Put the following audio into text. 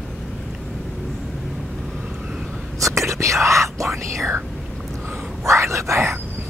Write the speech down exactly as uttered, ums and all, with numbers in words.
It's gonna be a hot one here where I live at.